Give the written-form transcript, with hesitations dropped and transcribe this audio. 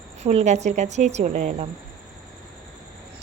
ফুল গাছের কাছেই চলে এলাম।